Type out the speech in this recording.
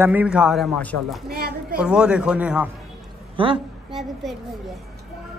अम्मी भी खा रहे हैं माशाल्लाह। और वो देखो नेहा, हाँ मैं भी पेट भर गया।